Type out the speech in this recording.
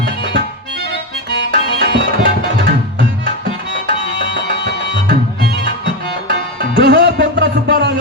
Johar Bontha Subbarao.